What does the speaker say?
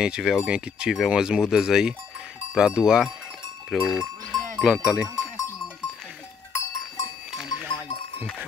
Tiver alguém que tiver umas mudas aí pra doar, pra eu plantar ali.